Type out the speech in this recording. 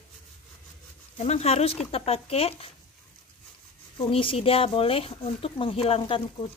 Memang harus kita pakai fungisida boleh untuk menghilangkan kutu.